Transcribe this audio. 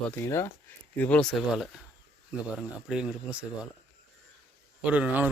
பார்த்தீங்கன்னா இது பூரா செவ்வாழை. இங்கே பாருங்கள், அப்படியே இங்கே பூரா செவ்வாழை. ஒரு 400.